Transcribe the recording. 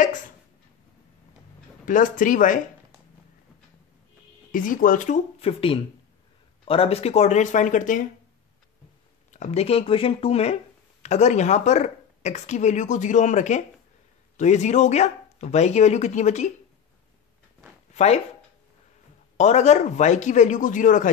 X plus 3y is equals to 15। और अब इसके कोऑर्डिनेट्स फाइंड करते हैं। अब देखें इक्वेशन 2 में अगर यहाँ पर x की वैल्यू को 0 हम रखें तो ये 0 हो गया, y की वैल्यू कितनी बची 5। और अगर y की वैल्यू को 0 रखा।